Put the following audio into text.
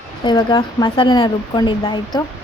ಇವಾಗ ಮಸಾಲೆನ ರುಬ್ಕೊಂಡಿದ್ದಾಯಿತು.